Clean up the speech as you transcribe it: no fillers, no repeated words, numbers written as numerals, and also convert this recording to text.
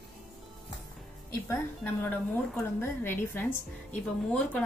இப்போ நம்மளோட மோர் குழம்பு ரெடி ஃப்ரெண்ட்ஸ். இப்போ மோர் குழம்பு.